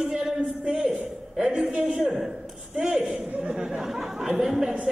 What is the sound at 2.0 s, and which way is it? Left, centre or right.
A man's voice, centre.